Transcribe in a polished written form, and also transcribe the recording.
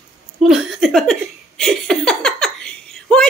Hoy,